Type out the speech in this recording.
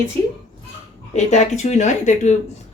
এটা কিছুই নয়, এটা একটু।